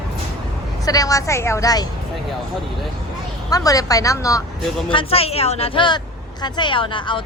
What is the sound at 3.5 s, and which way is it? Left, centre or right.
Speech, centre.